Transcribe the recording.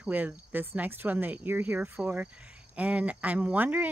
with this next one that you're here for. And I'm wondering